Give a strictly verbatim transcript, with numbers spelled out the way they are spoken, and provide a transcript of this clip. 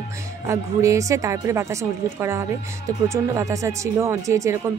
ঘুরে এসে তারপরে বাতাসা হলুদ করা হবে। তো প্রচণ্ড বাতাসা ছিল, যে যেরকম।